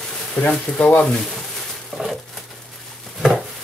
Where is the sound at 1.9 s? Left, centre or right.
Centre.